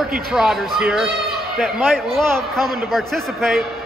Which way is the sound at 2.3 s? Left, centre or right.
Centre.